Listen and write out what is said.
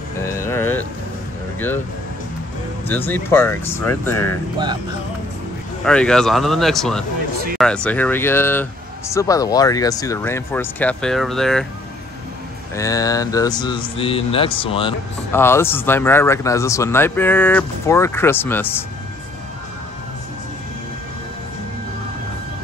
And all right, there we go. Disney Parks right there. Wow. All right, you guys, on to the next one. All right, so here we go. Still by the water, you guys see the Rainforest Cafe over there. And this is the next one. Oh, this is Nightmare. I recognize this one. Nightmare Before Christmas.